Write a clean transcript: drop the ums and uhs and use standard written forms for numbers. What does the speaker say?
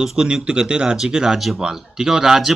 उसको नियुक्त करते हैं राज्य के राज्यपाल, ठीक है। और राज्य।